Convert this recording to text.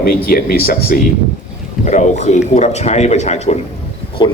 มีเกียรติมีศักดิ์ศรี เราคือผู้รับใช้ประชาชนคน